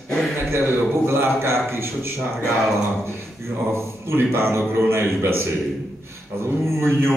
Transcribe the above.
Jönnek elő a boglárkák is, hogy ságálnak, a tulipánokról ne is beszéljünk. Az új.